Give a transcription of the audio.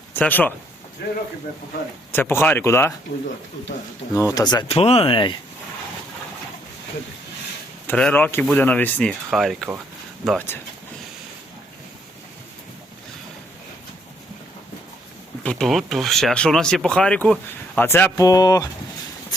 Це що? 3 роки буде по Харі. Це по Харіку, так? Да? Ну та це тьфу на неї. 3 роки буде навесні Харкова. Доця. Ту-ту-ту. Ще що у нас є по Харіку? А це по.